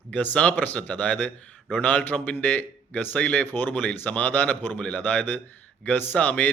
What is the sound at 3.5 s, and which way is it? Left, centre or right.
Speech, left.